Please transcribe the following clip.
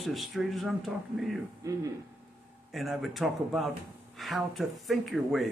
As straight as I'm talking to you. Mm-hmm. And I would talk about how to think your way.